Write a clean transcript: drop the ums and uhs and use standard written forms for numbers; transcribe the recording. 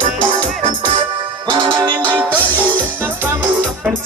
Contarles la historia de una famosa persona.